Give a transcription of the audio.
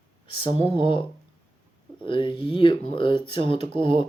Самого її цього такого.